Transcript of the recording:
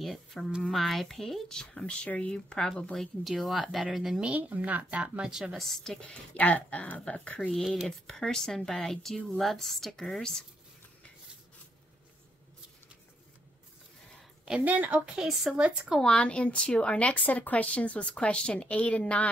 It for my page. I'm sure you probably can do a lot better than me. I'm not that much of a creative person, but I do love stickers. And then, okay, so let's go on into our next set of questions was question 8 and 9.